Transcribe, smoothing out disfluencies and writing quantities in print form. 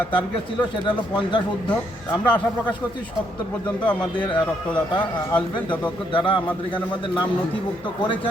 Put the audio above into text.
Target ছিল সেটা হলো 50 ঊর্ধ্ব। আমরা আশা প্রকাশ করছি 70 পর্যন্ত আমাদের রক্তদাতা আসবেন, যারা আমাদের এখানের মধ্যে নাম নথিভুক্ত করেছেন।